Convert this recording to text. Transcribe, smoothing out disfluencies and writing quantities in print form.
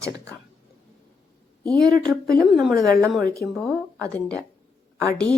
ച്ചെടുക്കാം. ഈ ഒരു ട്രിപ്പിലും നമ്മൾ വെള്ളം ഒഴിക്കുമ്പോൾ അതിന്റെ അടിയിൽ.